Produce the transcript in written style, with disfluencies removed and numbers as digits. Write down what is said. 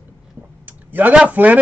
Y'all got Flanagan.